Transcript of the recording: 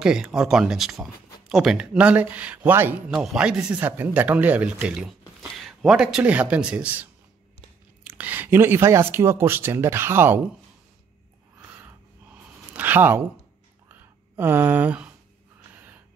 Okay, or condensed form, opened. Now why this is happened, that only I will tell you. What actually happens is, if I ask you a question that how